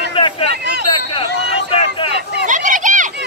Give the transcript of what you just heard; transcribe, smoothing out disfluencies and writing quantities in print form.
Back up, move back up, move back up. Step it again.